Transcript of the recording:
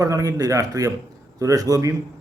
പറഞ്ഞു തുടങ്ങിയിട്ടുണ്ട് രാഷ്ട്രീയം. സുരേഷ് ഗോപിയും.